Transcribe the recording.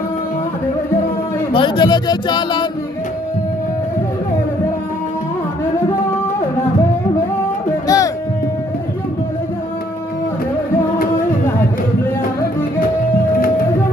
Mbaye Délégué Thialane.